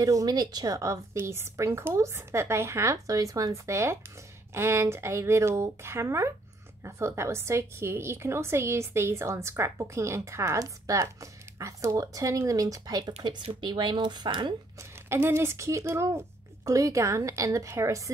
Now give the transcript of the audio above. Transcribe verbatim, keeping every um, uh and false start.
Little miniature of the sprinkles that they have, those ones there, and a little camera. I thought that was so cute. You can also use these on scrapbooking and cards, but I thought turning them into paper clips would be way more fun. And then this cute little glue gun and the pair of